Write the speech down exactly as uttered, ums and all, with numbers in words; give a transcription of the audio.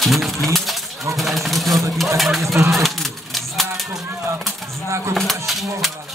Łydki. No wydaje się, że Piotr Wilczak ma niesamowite siły. Znakomita, znakomita siłowa walka.